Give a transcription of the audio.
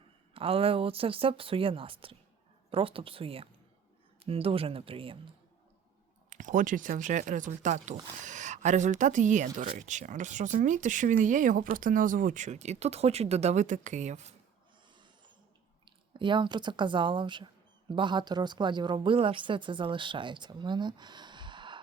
Але оце все псує настрій. Просто псує. Дуже неприємно. Хочеться вже результату. А результат є, до речі. Розумієте, що він є, його просто не озвучують. І тут хочуть додавити Київ. Я вам про це казала вже. Багато розкладів робила, все це залишається в мене.